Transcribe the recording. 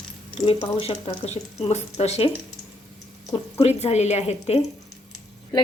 तुम्ही पाहू शकता कसे मस्त असे कुरकुरीत झालेले आहेत ते.